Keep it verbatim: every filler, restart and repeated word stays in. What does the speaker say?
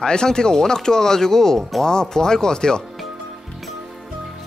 알 상태가 워낙 좋아가지고 와, 부화할 것 같아요.